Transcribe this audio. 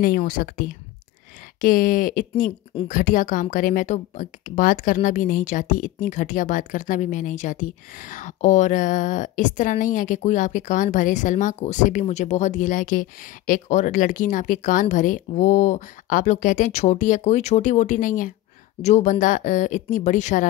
नहीं हो सकती कि इतनी घटिया काम करे। मैं तो बात करना भी नहीं चाहती, इतनी घटिया बात करना भी मैं नहीं चाहती। और इस तरह नहीं है कि कोई आपके कान भरे। सलमा को उससे भी मुझे बहुत गिला है कि एक और लड़की ने आपके कान भरे, वो आप लोग कहते हैं छोटी है, कोई छोटी वोटी नहीं है। जो बंदा इतनी बड़ी शरारत।